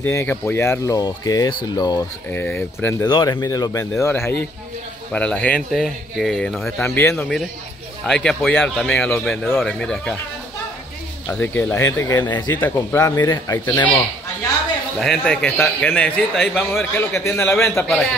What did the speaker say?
Tienen que apoyar los que es los emprendedores, mire los vendedores ahí. Para la gente que nos están viendo, mire, hay que apoyar también a los vendedores, mire acá. Así que la gente que necesita comprar, mire, ahí tenemos la gente que necesita, ahí vamos a ver qué es lo que tiene la venta para que.